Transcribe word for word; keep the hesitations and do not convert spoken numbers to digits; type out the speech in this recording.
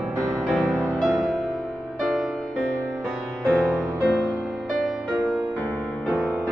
(no speech)